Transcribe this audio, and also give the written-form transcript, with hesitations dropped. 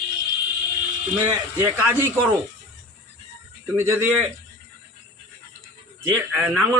তুমি যে কাজই করো, তুমি যদি যে নাঙল।